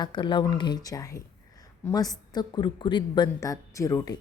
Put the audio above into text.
साखर लावून घ्यायची आहे. मस्त कुरकुरीत बनतात चिरोटे.